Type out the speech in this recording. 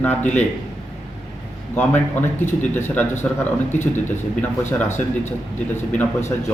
না দিলে গভর্নমেন্ট অনেক কিছু দিতেছে, রাজ্য সরকার অনেক কিছু দিতেছে, বিনা পয়সা রাশন দিতেছে, বিনা পয়সা।